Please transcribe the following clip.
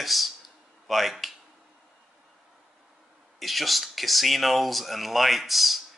Like, it's just casinos and lights.